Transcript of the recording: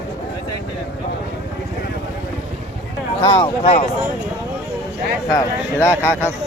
খাও খাও খাও, সেরা খা খা।